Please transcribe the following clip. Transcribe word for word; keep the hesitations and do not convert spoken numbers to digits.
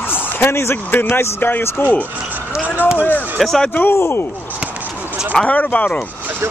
Kenny's like the nicest guy in school. You don't even know him. Yes, I do. I heard about him.